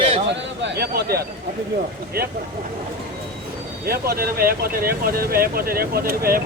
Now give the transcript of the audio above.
71, 71 રૂપિયા, 71, 71 રૂપિયા, 71, 71 રૂપિયા.